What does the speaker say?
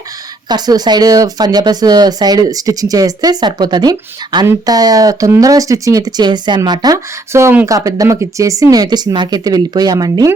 Cuts side పంజాబస్ side stitching చేస్తే సరిపోతుంది. అంత తొందరగా స్టిచ్చింగ్ అయితే చేసే అనమాట. సో ఇంకా పెద్దమ్మకి ఇచ్చేసి మేమైతే సినిమాకి అయితే వెళ్ళిపోయామండి.